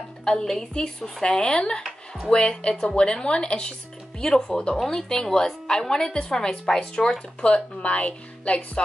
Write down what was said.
A Lazy Susan with, it's a wooden one, and she's beautiful. The only thing was I wanted this for my spice drawer to put my like